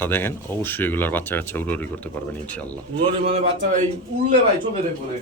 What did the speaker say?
দেখেন, অবশ্যই এগুলার বাচ্চা কাচ্চা উড়াউড়ি করতে পারবেন ইনশাল্লাহ। উড়ে মানে বাচ্চা এই উড়লে ভাই চোখে দেখবো না।